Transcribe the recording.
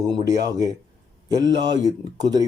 போகும்படியாக எல்லா குதிரை.